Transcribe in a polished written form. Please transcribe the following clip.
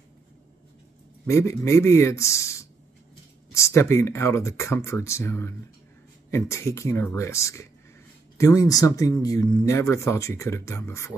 Maybe it's stepping out of the comfort zone and taking a risk, doing something you never thought you could have done before.